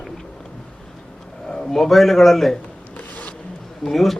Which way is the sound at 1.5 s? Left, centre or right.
Centre.